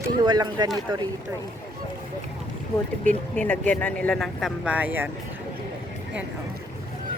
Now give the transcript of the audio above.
Walang ganito rito eh. Buti binagyan na nila ng tambayan. Yan oh.